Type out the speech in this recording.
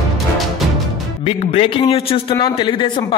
Big breaking news చూస్తున్నాం. తెలుగుదేశం.